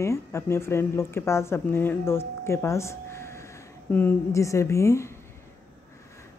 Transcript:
अपने फ्रेंड लोग के पास, अपने दोस्त के पास, जिसे भी।